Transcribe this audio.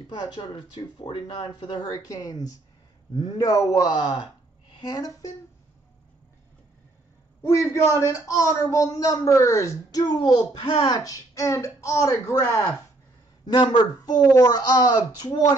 Patch out of 249 for the Hurricanes, Noah Hanifin. We've got an honorable numbers dual patch and autograph, numbered 4 of